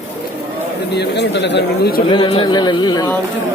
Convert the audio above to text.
నీ వెనకాల ఉంటా.